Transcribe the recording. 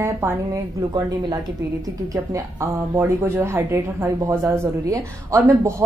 मैं पानी में ग्लूकॉन डी मिला के पी रही थी क्योंकि अपने बॉडी को जो है हाइड्रेट रखना भी बहुत ज़्यादा ज़रूरी है। और मैं बहुत